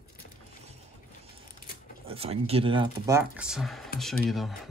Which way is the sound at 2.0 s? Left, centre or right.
Centre.